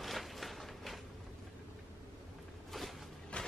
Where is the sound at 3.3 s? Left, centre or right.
Left.